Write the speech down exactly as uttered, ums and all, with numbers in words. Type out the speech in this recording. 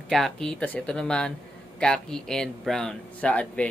Khaki. Tas ito naman, khaki and brown sa Adventure.